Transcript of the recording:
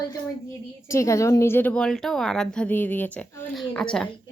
ঠিক আছে, ওর নিজের বলটাও আরাধ্যা দিয়ে দিয়েছে। আচ্ছা।